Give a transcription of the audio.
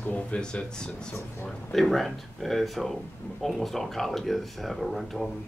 School visits and so forth? They rent, so almost all colleges have a rental.